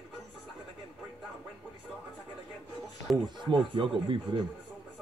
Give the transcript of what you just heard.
Oh, Smokey, I got beef with him.